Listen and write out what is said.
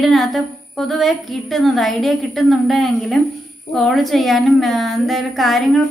വീടിനകത്ത് പൊതുവെ കിട്ടുന്നത് ഐഡിയ കിട്ടുന്നുണ്ടെങ്കിലും കോൾ ചെയ്യാനും എന്തെങ്കിലും കാര്യങ്ങൾ.